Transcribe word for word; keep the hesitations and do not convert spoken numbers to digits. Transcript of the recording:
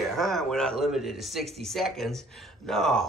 Huh? We're not limited to sixty seconds. No.